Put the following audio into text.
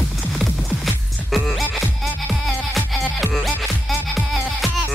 (no speech)